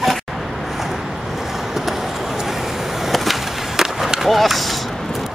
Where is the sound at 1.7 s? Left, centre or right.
Centre.